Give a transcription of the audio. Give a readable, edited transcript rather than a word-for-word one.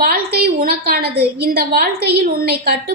வாழ்க்கை உனக்கானது. இந்த வாழ்க்கையில் உன்னை கட்டு.